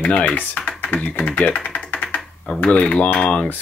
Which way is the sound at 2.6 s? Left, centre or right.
Left.